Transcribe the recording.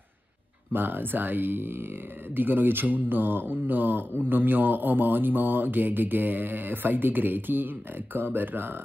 Ma sai, dicono che c'è uno mio omonimo che fa i decreti, ecco, per.